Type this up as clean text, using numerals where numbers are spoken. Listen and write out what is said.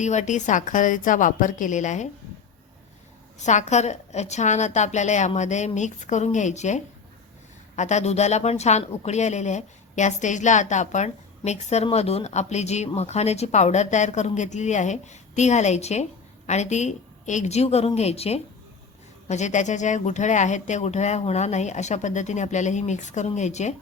वाटी साखरेचा वापर केलेला आहे. साखर छान आता आपल्याला यामध्ये मिक्स करून घ्यायची आहे. आता दुधाला पण छान उकळी आलेली आहे. या स्टेजला आता आपण मिक्सरमधून आपली जी मखाण्याची पावडर तयार करून घेतलेली आहे ती घालायची आणि ती एकजीव करून घ्यायची, म्हणजे त्याच्या ज्या गुठळ्या आहेत त्या गुठळ्या होणार नाही अशा पद्धतीने आपल्याला ही मिक्स करून घ्यायची आहे.